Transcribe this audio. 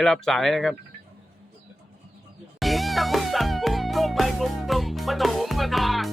รับสายนะครับ ถ้าคุณตัดผมโลกใบกลมๆมาโถมมาทา